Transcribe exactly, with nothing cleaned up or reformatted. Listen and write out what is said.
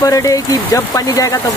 Ready है कि जब पानी जाएगा तब।